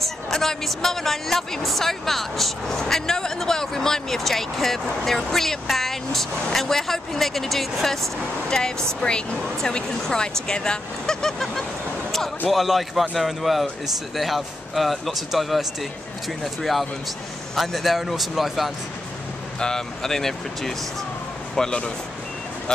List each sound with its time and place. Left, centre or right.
0.0 s speech: centre
19.6 s speech: centre